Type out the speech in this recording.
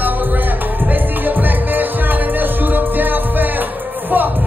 They see a black man shining, they'll shoot him down fast. Fuck.